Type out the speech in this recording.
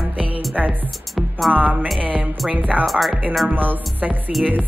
Something that's bomb and brings out our innermost, sexiest.